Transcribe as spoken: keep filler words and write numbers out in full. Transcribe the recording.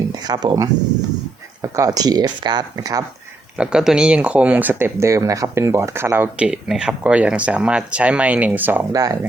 นะครับผม แล้วก็ TF card นะครับ แล้วก็ตัวนี้ยังคงสเต็ปเดิมนะครับ เป็นบอร์ดคาราโอเกะนะครับ ก็ยังสามารถใช้ไมค์หนึ่ง สอง ได้นะ